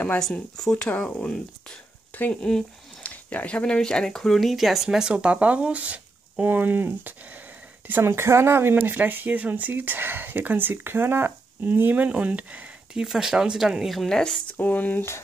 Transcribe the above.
Am meisten Futter und Trinken. Ja, ich habe nämlich eine Kolonie, die heißt Messor barbarus und die sammeln Körner, wie man vielleicht hier schon sieht. Hier können sie Körner nehmen und die verstauen sie dann in ihrem Nest und